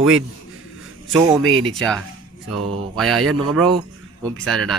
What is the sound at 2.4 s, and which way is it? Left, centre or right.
Mantra, right.